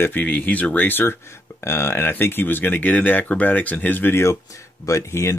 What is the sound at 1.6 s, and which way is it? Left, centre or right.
Speech, left.